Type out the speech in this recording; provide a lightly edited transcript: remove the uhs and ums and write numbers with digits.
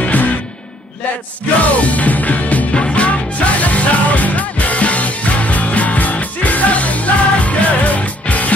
Let's go! Chinatown. She doesn't like it.